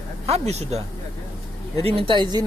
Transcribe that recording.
Habis sudah. Jadi minta izin.